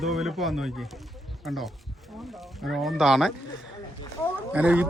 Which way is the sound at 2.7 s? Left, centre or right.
Centre.